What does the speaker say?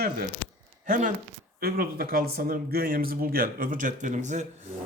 Nerede? Hemen öbür odada kaldı sanırım. Gönyemizi bul gel. Öbür cetvelimizi.